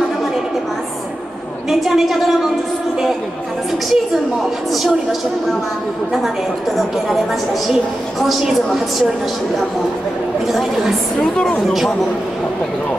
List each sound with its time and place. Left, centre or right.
1.7 s a woman's voice: centre
3.9 s a woman's voice: centre
8.2 s a woman's voice: centre
11.1 s a woman's voice: centre